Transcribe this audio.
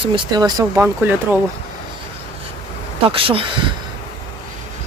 Вмістилася в банку літрову. Так що.